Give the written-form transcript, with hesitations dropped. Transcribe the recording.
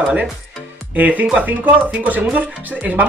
¿Vale? 5 a 5, 5 segundos. Vamos.